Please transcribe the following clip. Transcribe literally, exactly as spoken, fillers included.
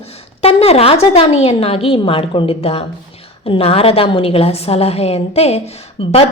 ತನ್ನ ರಾಜಧಾನಿಯನ್ನಾಗಿ ಮಾಡಿಕೊಂಡಿದ್ದ. ನಾರದ ಮುನಿಗಳ ಸಲಹೆಯಂತೆ.